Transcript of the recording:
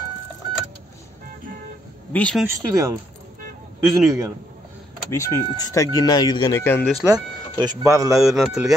5300 yurganmi? O'zini yurgani. 5300 tagina yurgan ekan, do'stlar. Xo'sh, barlar o'rnatilgan.